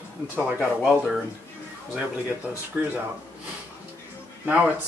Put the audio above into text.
Until I got a welder and was able to get those screws out. Now it's